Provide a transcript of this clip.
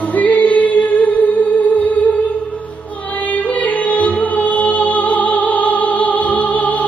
With you, I will go.